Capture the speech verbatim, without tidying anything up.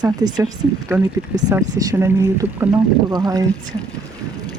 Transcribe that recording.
Підписатися всім, хто не підписався ще на мій YouTube канал, хто вагається.